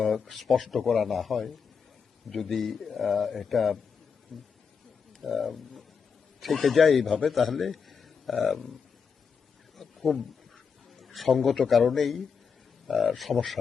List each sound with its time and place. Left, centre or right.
0.3 s a man's voice: centre
9.7 s a sound: centre
10.9 s a man's voice: centre